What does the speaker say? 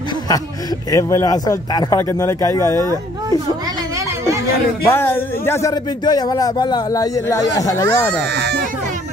Pues la va a soltar para que no le caiga a ella. Dale, dale, dale. Va, ya se arrepintió, ya va la Joana.